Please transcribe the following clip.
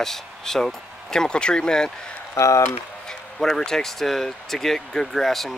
So chemical treatment, whatever it takes to get good grass in